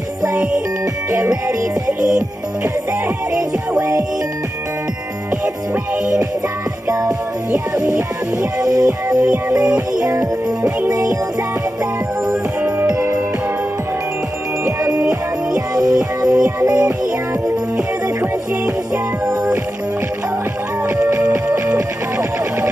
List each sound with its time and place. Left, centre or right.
6.9 s music: right
14.6 s music: right
15.0 s music: right
21.0 s music: right